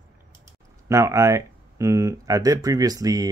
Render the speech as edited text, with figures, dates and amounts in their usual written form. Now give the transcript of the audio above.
Now I did previously